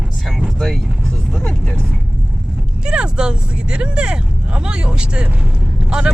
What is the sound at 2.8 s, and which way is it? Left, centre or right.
Speech, right.